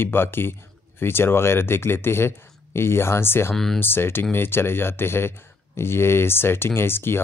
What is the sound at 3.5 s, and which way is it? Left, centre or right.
Speech, centre.